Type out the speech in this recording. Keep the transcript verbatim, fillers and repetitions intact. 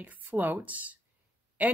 Floats. And